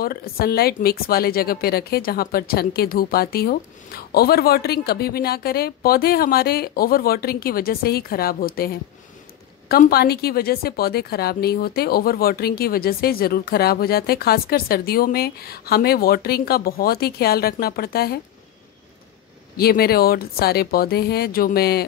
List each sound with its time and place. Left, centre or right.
0.0 s speech: left
19.5 s speech: left